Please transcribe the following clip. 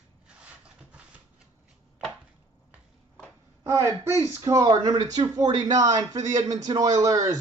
All right, base card number to 249 for the Edmonton Oilers,